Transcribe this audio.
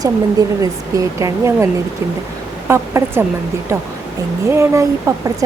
ചമ്മന്തിയുടെ recipe ആയിട്ടാണ് ഞാൻ വന്നിരിക്കുന്നത്. പപ്പട ചമ്മന്തി കേട്ടോ. എങ്ങനെയാണ് ഈ പപ്പട